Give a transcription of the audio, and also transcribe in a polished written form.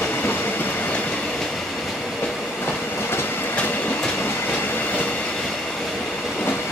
(no speech)